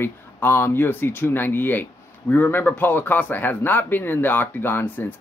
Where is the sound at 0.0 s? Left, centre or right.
Left.